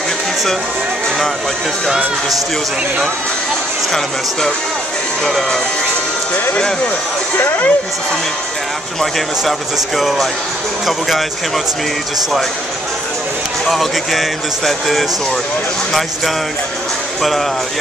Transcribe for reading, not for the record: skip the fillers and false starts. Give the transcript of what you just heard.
Good pizza, and not like this guy who just steals them, you know? It's kind of messed up. But yeah, no pizza for me. Yeah, after my game in San Francisco, like a couple guys came up to me just like, oh, good game, this, that, this, or nice dunk. But yeah.